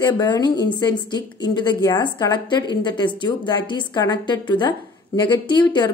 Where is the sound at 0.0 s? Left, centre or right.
Centre.